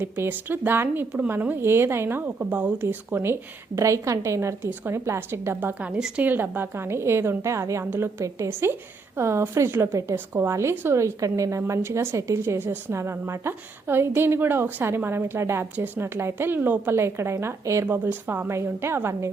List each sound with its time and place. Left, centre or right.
0.0 s a woman's voice: right
3.8 s a woman's voice: right
5.5 s speech: right
6.3 s a woman's voice: right
16.9 s a woman's voice: right
17.8 s speech: right
18.4 s a woman's voice: right